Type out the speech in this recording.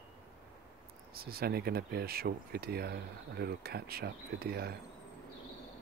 This is only going to be a short video, a little catch-up video.